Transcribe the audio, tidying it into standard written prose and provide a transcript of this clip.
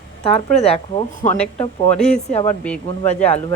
তারপরে দেখো অনেকটা পরে এসে আবার বেগুন ভাজা, আলু।